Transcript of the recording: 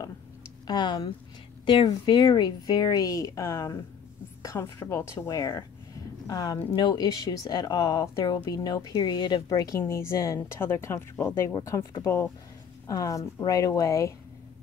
They're very, very comfortable to wear. No issues at all. There will be no period of breaking these in till they're comfortable. They were comfortable right away.